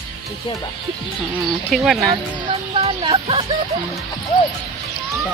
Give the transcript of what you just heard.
ठीक है बा। ठीक बा ना?